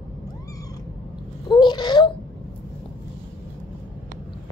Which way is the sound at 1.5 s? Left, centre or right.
Centre.